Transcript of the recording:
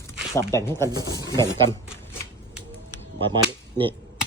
สับแบ่งให้กันแบ่งกัน ประมาณนี้นี่